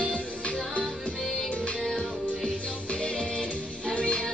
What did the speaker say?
Summer now we don't fit in. Hurry up.